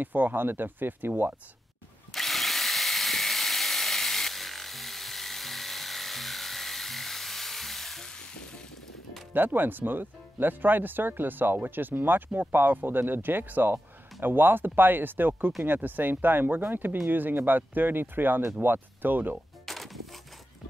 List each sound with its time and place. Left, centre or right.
0.0 s speech: right
2.1 s drill: centre
9.3 s speech: right
19.6 s music: centre